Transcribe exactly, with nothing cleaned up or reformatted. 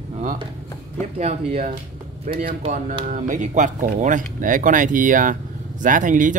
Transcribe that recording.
Đó. Tiếp theo thì bên em còn mấy cái quạt cổ này. Đấy, con này thì giá thanh lý cho.